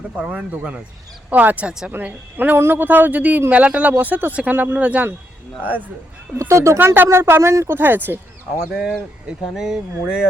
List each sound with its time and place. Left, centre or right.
0.2 s speech: centre
6.5 s speech: right
6.7 s speech: right
7.8 s speech: right
8.7 s speech: centre
9.6 s a sound: centre